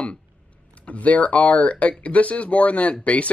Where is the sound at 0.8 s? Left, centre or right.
Left.